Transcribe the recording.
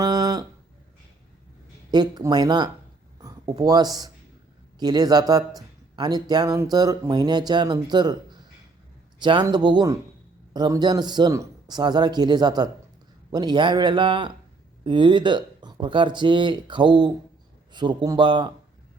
एक महिना उपवास केले जातात आणि त्यानंतर महिन्याच्या नंतर चांद बघून रमजान सण साजरा केले जातात. पण यावेळेला विविध प्रकारचे खाऊ, सुरकुंबा.